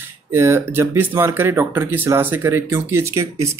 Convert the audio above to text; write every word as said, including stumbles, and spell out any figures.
जब भी इस्तेमाल करें डॉक्टर की सलाह से करें, क्योंकि इसके इस।